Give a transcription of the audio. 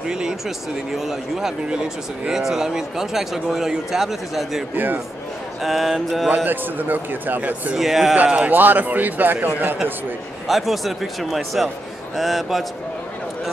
Really interested in Jolla. You have been really interested in Intel. I mean, contracts are going on. Your tablet is at their booth. And right next to the Nokia tablet, too. Yeah. We've gotten a lot of feedback on that this week. I posted a picture myself. But